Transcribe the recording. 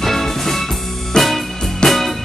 (no speech)